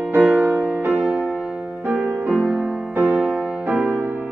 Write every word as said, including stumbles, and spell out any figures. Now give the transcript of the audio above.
(no speech)